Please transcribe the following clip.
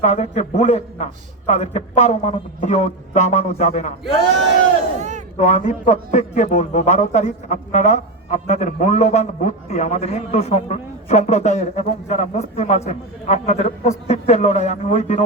তাদেরকে বুলেট না, তাদেরকে পারমাণবিক দিয়েও দামানো যাবে না। তো আমি প্রত্যেককে বলবো, 12 তারিখ আপনারা আপনাদের মূল্যবান ভোটটি আমাদের হিন্দু সম্প্রদায়ের এবং যারা মুসলিম আছেন আপনাদের অস্তিত্বের লড়াই আমি ওই দিনও।